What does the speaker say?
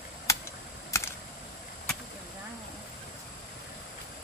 Kiểu rang.